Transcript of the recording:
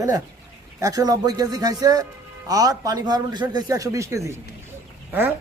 তাই না? 190 কেজি খাইছে, আর পানি ফার্মেন্টেশন খাইছে 120 কেজি। হ্যাঁ।